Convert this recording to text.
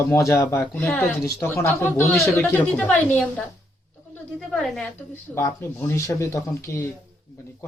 মজা বা কোনো একটা জিনিস, তখন আপনি বোন হিসেবে কিরকম দিতে পারিনি আমরা, তখন তো দিতে পারে না এত কিছু। বা আপনি বোন হিসেবে তখন কি মানে?